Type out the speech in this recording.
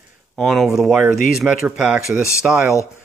on over the wire. These Metropacs, or this style,